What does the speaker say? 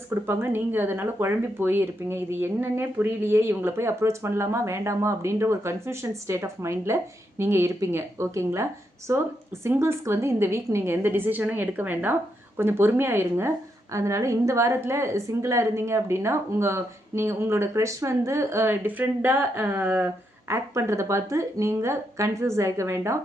கொடுப்பாங்க. நீங்கள் அதனால் குழம்பி போய் இருப்பீங்க. இது என்னன்னே புரியலையே, இவங்களை போய் அப்ரோச் பண்ணலாமா வேண்டாமா அப்படின்ற ஒரு confusion state of மைண்டில் நீங்கள் இருப்பீங்க. ஓகேங்களா? ஸோ சிங்கிள்ஸ்க்கு வந்து இந்த வீக் நீங்கள் எந்த டிசிஷனும் எடுக்க வேண்டாம், கொஞ்சம் பொறுமையாக இருங்க. அதனால் இந்த வாரத்தில் சிங்கிளாக இருந்தீங்க அப்படின்னா நீங்கள் உங்களோட க்ரஷ் வந்து டிஃப்ரெண்ட்டாக ஆக்ட் பண்ணுறதை பார்த்து நீங்கள் கன்ஃபியூஸ் ஆகிக்க வேண்டாம்.